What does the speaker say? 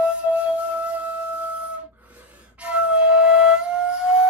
(no speech)